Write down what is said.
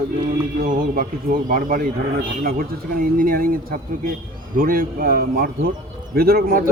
যৌন নিগ্রহ হোক বা কিছু হোক, বারবার এই ধরনের ঘটনা ঘটছে। সেখানে ইঞ্জিনিয়ারিংয়ের ছাত্রকে ধরে মারধর, বেধড়ক মারধর।